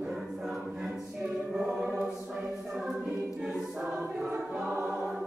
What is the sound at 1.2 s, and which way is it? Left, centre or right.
Choir, centre.